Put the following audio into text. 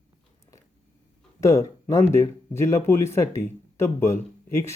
तर नांदेड जिल्हा पोलीससाठी तब्बल 100.